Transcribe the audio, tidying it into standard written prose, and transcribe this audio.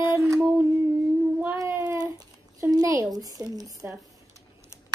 More wire, some nails and stuff.